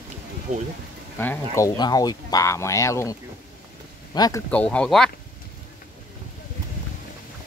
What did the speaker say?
Hôi lắm. Má, cù nó hôi bà mẹ luôn. Má cứ cù hôi quá.